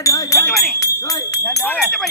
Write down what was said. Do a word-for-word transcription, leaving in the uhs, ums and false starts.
எட்டு மணி. எட்டு மணி.